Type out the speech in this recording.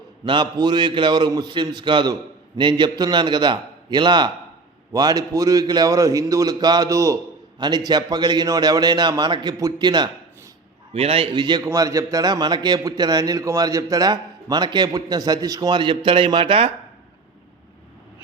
నా పూర్వీకులు ఎవరు ముస్లిమ్స్ కాదు. నేను చెప్తున్నాను కదా, ఇలా వాడి పూర్వీకులు ఎవరు హిందువులు కాదు అని చెప్పగలిగిన వాడు ఎవడైనా మనకి పుట్టిన విజయ్ కుమార్ చెప్తాడా? మనకే పుట్టిన అనిల్ కుమార్ చెప్తాడా? మనకే పుట్టిన సతీష్ కుమార్ చెప్తాడా ఈ మాట?